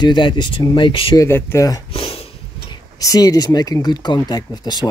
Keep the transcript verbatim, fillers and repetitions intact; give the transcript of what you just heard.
Do that is to make sure that the seed is making good contact with the soil.